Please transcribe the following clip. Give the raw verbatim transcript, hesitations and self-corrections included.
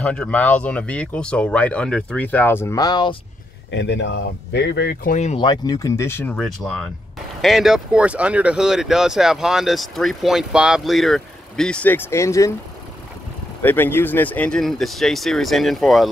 hundred miles on the vehicle, so right under three thousand miles. And then uh, very, very clean, like new condition Ridgeline. And of course, under the hood, it does have Honda's three point five liter V six engine. They've been using this engine, this J-Series engine, for a